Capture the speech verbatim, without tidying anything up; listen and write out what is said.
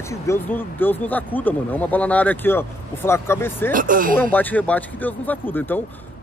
Deus, Deus nos acuda, mano. É uma bola na área aqui, ó, o Flaco cabeceia, ou é um bate-rebate que Deus nos acuda. Então,